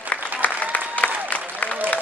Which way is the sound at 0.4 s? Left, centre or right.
Left.